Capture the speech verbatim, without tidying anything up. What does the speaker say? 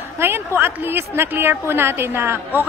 Ngayon po at least na-clear po natin na okay.